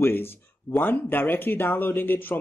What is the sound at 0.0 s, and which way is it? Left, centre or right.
A man's voice, left.